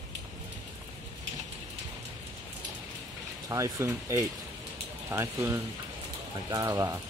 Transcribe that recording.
Typhoon 8, Typhoon Ragasa.